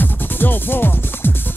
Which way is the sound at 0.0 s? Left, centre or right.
Left.